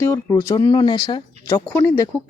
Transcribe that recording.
ওর প্রচণ্ড নেশা, যখনই দেখুক।